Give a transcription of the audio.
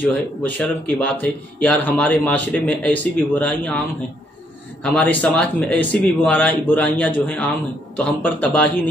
जो है वो शर्म की बात है यार। हमारे माशरे में ऐसी भी बुराइयां आम हैं, हमारे समाज में ऐसी भी बुराइयां जो हैं आम हैं, तो हम पर तबाही नहीं।